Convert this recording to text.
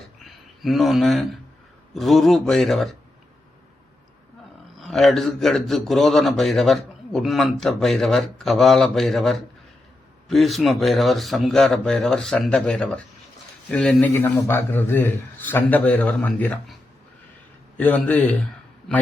இன்னொன்று ருரு பைரவர், அடுத்து குரோதன பைரவர், உன்மந்த பைரவர், கபால பைரவர், பீஷ்ம பைரவர், சம்கார பைரவர், சண்ட பைரவர். இதில் இன்றைக்கி நம்ம பார்க்குறது சண்ட பைரவர் மந்திரம். இது வந்து.